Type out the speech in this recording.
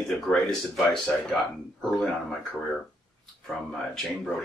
The greatest advice I'd gotten early on in my career from Jane Brody.